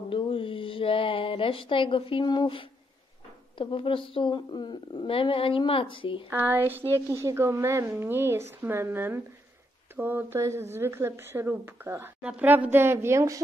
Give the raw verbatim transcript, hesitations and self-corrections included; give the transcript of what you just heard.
Że reszta jego filmów to po prostu memy animacji. A jeśli jakiś jego mem nie jest memem, to to jest zwykle przeróbka. Naprawdę większość